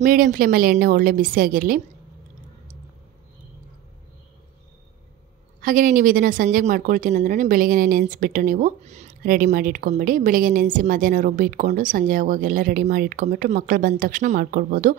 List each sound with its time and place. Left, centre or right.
0.0 s speech: right
5.6 s speech: right